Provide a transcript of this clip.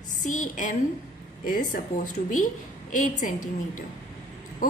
CM is supposed to be 8 centimeter.